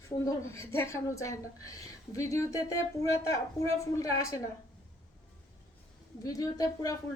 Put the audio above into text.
সুন্দরভাবে দেখানো যায় না ভিডিওতে, পুরা ফুলটা আসে না ভিডিওতে, পুরা ফুল।